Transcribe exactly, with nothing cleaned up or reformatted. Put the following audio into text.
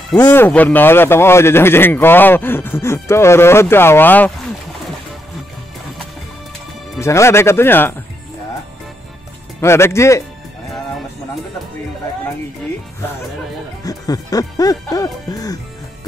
Uh, benar eta mah, oh, jajang jengkol. Turun tuh awal. Bisa ngeledek katanya. Ya. Ngeledek, Ji. Mana menang genep, kayak menang hiji.